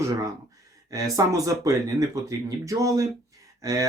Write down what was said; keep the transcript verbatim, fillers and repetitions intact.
Рано. Е, Самозапильні не потрібні бджоли. Е,